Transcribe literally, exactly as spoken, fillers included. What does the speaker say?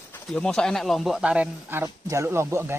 Ya mosok enek lombok taren arep njaluk lombok.